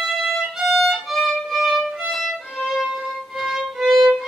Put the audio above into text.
(no speech)